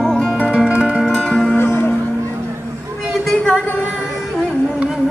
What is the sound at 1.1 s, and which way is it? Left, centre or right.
Music, centre.